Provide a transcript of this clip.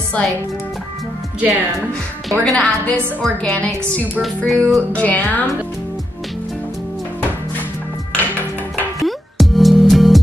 Like jam. We're gonna add this organic superfruit jam.